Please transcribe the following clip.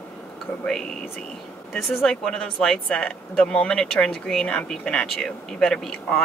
Crazy. This is like one of those lights that the moment it turns green, I'm beeping at you. You better be on.